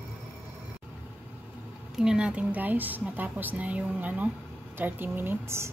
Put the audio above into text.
Tingnan natin guys, matapos na yung 30 minutes.